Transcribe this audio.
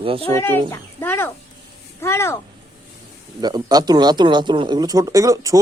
ধরো, ধরো। আর তুলো না, আর তুলো না, আর তুলো না, এগুলো ছোট, এগুলো ছোট।